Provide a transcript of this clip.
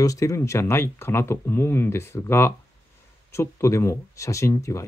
応してるんじゃないかなと思うんですが、ちょっとでも写真っていうか。